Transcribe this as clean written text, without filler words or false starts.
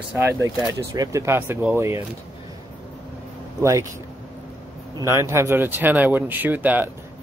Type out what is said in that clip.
Side like that, just ripped it past the goalie, and like 9 times out of 10 I wouldn't shoot that.